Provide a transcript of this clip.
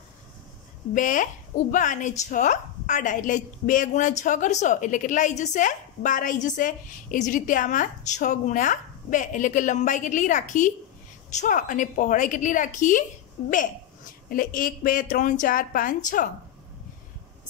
બે ઊભા અને છ આડા, એટલે 2 ગુણ્યા 6 કરશો એટલે કેટલા આવી જશે? 12 આવી જશે. એ જ રીતે આમાં 6 ગુણ્યા 2, એટલે કે લંબાઈ કેટલી રાખી? 6 અને પહોળાઈ કેટલી રાખી? 2. એટલે 1, 2, 3, 4, 5, 6.